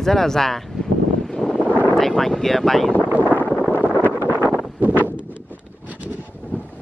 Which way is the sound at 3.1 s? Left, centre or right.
Right.